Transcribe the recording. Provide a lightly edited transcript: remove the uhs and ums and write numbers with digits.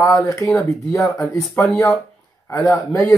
عالقين بالديار الإسبانية على ما.